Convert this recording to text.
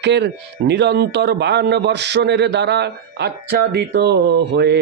নিরন্তর বাণ বর্ষণের দ্বারা আচ্ছাদিত হয়ে।